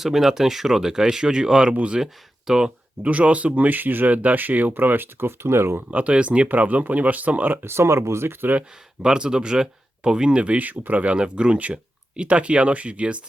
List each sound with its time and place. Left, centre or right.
0.0 s speech: centre; by 2.0 s right
2.5 s speech: centre
3.1 s speech: right
5.9 s speech: right
7.6 s speech: right
9.0 s speech: centre